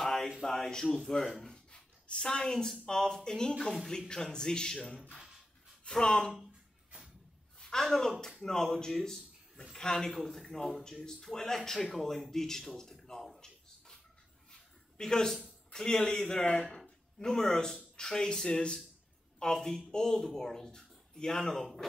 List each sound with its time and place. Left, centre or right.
0.0 s a sound: centre
0.4 s speech: centre
1.5 s writing: left
2.9 s speech: centre
7.5 s a woman's voice: centre
14.5 s a sound: centre
15.7 s a man's voice: centre
16.8 s a sound: centre
17.9 s speech: centre